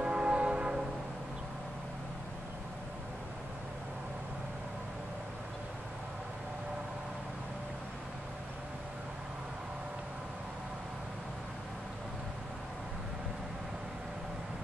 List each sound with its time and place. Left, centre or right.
0.0 s church bell: centre